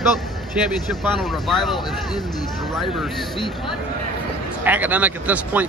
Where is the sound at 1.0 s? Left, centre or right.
Centre.